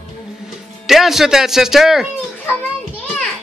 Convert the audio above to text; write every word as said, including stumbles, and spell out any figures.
Dance with that sister! Come on, dance.